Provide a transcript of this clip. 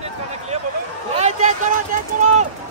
तेज करो, तेज करो।